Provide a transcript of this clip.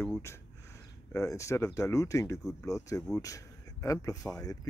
Would, instead of diluting the good blood, they would amplify it.